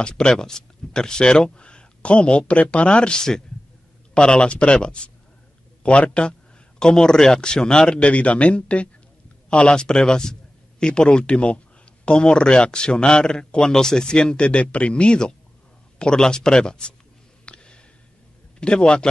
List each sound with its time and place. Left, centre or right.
0.1 s a man's voice: centre
17.5 s a sound: left
18.6 s speech: centre